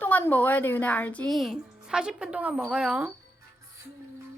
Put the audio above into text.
동안 먹어야 돼, 유나 알지? 40분 동안 먹어요.